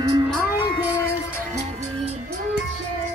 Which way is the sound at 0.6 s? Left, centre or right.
Centre.